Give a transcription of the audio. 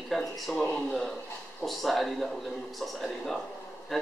كانت سواء قص علينا أو لم يقصص علينا.